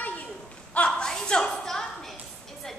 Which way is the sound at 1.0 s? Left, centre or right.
Centre.